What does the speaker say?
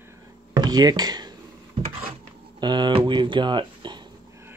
Yick. We've got.